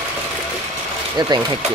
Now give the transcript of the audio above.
一定棘住。